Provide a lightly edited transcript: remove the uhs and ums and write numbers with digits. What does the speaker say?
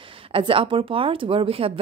At the upper part, where we have